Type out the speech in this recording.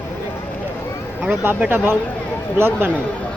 আমরা বাপ বেটা ব্লগ বানাই।